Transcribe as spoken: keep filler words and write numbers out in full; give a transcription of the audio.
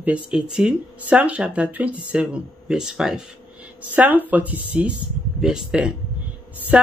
Verse eighteen, Psalm chapter twenty-seven, verse five, Psalm forty-six, verse ten, Psalm.